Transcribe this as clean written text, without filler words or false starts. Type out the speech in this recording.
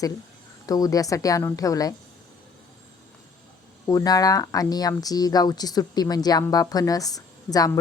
तो उद्यासाठी आणून ठेवला आहे. उन्हाळा आणि आमची गावची सुट्टी म्हणजे आंबा, फणस, जांभळ.